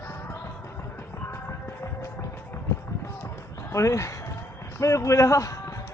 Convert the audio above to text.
วันนี้ ไม่ได้คุยแล้ว